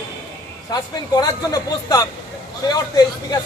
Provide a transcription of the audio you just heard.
Suspend করার জন্য প্রস্তাব, সে অর্থে স্পিকার।